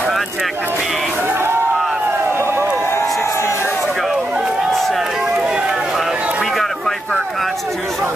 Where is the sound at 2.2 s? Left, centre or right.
Right.